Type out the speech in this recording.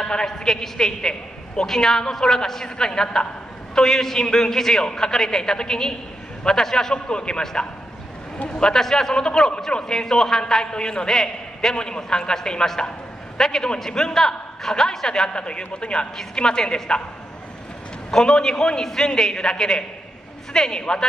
から出撃していって沖縄の空が静かになったという新聞記事を書かれていた時に、私はショックを受けました。私はそのところもちろん戦争反対というのでデモにも参加していました。だけども自分が加害者であったということには気づきませんでした。この日本に住んでいるだけですでに私